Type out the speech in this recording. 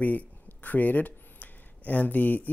We created, and the